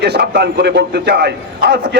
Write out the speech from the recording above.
সাবধান করে বলতে চাই, আজকে।